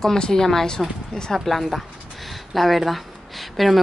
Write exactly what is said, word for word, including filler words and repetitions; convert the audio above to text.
Cómo se llama eso, esa planta, la verdad. Pero me